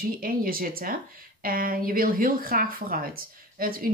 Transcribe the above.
In je zitten en je wil heel graag vooruit. Het